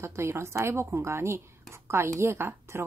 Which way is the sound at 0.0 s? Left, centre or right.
Right.